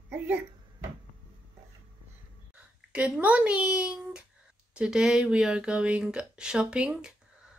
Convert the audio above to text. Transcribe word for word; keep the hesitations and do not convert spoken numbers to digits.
Good morning! Today we are going shopping.